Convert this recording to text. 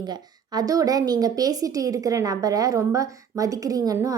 அதோட நீங்கள் பேசிட்டு இருக்கிற நபரை ரொம்ப மதிக்கிறீங்கன்னு.